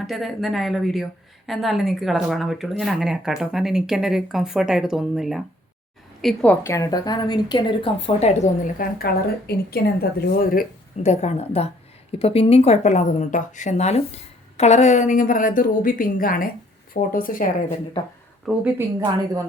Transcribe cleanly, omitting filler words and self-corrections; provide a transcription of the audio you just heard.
മറ്റേത് തന്നെ ആയാലോ വീഡിയോ, എന്നാലേ നിങ്ങൾക്ക് കളർ കാണാൻ പറ്റുള്ളൂ. ഞാൻ അങ്ങനെ ആക്കാം കേട്ടോ. കാരണം എനിക്ക് തന്നെ ഒരു കംഫർട്ടായിട്ട് തോന്നുന്നില്ല. ഇപ്പോൾ ഓക്കെയാണ് കേട്ടോ. കാരണം എനിക്ക് തന്നെ ഒരു കംഫർട്ടായിട്ട് തോന്നുന്നില്ല. കാരണം കളറ് എനിക്ക് തന്നെ എന്താ അതിലോ ഒരു ഇതൊക്കെയാണ്. ഇതാ ഇപ്പോൾ പിന്നെയും കുഴപ്പമില്ലാതെ തോന്നുന്നു കേട്ടോ. പക്ഷെ എന്നാലും കളറ് നിങ്ങൾ പറഞ്ഞത് റൂബി പിങ്കാണ്. ഫോട്ടോസ് ഷെയർ ചെയ്തിട്ടുണ്ട് കേട്ടോ. റൂബി പിങ്കാണ് ഇത് വന്നത്.